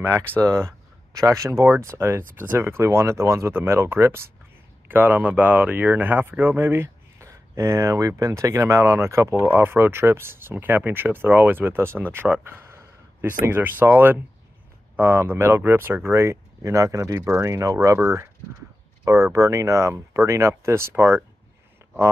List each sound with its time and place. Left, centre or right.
0.4 s speech: right
9.4 s speech: right
19.3 s speech: right